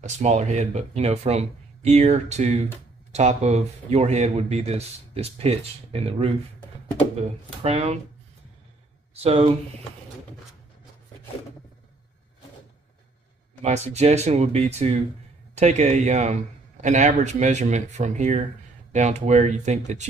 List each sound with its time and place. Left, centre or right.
0.0 s speech: right
7.6 s speech: right
9.1 s speech: right
13.6 s speech: right